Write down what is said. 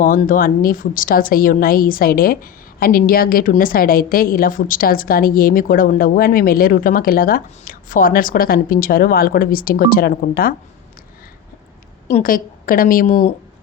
బాగుందో, అన్ని food stalls అయ్యి ఉన్నాయి ఈ సైడే. And India gate ఉన్న సైడ్ అయితే ఇలా ఫుడ్ స్టాల్స్ కానీ ఏమీ కూడా ఉండవు. అండ్ మేము వెళ్ళే రూట్లో మాకు ఇలాగా ఫారినర్స్ కూడా కనిపించారు, వాళ్ళు కూడా విజిటింగ్కి వచ్చారనుకుంటా. ఇంకా ఇక్కడ మేము.